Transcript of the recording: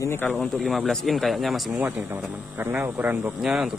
Ini kalau untuk 15 in kayaknya masih muat nih teman-teman, karena ukuran boxnya untuk